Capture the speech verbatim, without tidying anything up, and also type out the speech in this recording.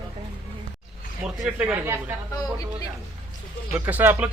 मूर्ती घेतली का रे? बरं, कसं आहे आपलं?